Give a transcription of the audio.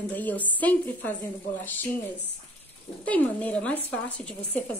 Aí eu sempre fazendo bolachinhas. Tem maneira mais fácil de você fazer.